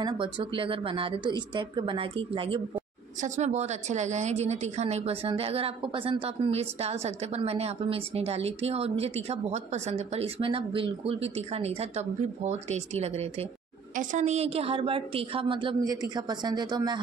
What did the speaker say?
है ना, बच्चों के लिए अगर बना रहे तो इस टाइप के बना के खिलाइए, सच में बहुत अच्छे लगे हैं। जिन्हें तीखा नहीं पसंद है, अगर आपको पसंद तो आप मिर्च डाल सकते हैं, पर मैंने यहाँ पे मिर्च नहीं डाली थी। और मुझे तीखा बहुत पसंद है, पर इसमें ना बिल्कुल भी तीखा नहीं था, तब भी बहुत टेस्टी लग रहे थे। ऐसा नहीं है कि हर बार तीखा, मतलब मुझे तीखा पसंद है तो मैं।